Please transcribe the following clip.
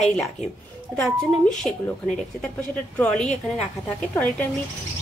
লাগে, তো তার জন্য আমি সেগুলো ওখানে রেখেছি। তারপর সেটা ট্রলি এখানে রাখা থাকে, ট্রলিটা আমি